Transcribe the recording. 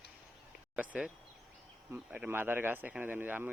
গাছের একটা মাদার গাছ, এখানে আমি।